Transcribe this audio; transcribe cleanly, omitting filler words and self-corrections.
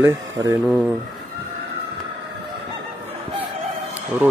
Care nu.